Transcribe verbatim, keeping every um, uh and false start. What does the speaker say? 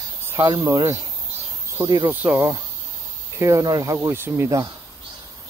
삶을 소리로서 표현을 하고 있습니다.